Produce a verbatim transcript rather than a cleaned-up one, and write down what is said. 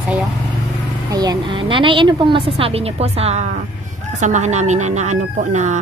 Sa'yo. Ayan, ah, nanay, ano pong masasabi niyo po sa kasamahan namin na, na ano po na.